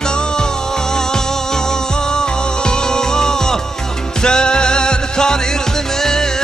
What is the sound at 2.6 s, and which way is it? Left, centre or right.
Music, centre.